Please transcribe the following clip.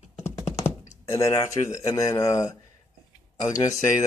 And then I was gonna say.